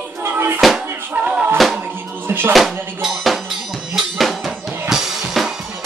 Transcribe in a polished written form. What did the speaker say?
Make you lose control, let it go. You know you gonna hit the.